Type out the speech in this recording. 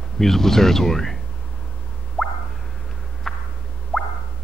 Musical territory.